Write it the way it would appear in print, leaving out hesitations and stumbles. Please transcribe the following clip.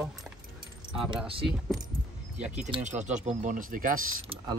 Abra así. Y aquí tenemos las dos bombones de gas.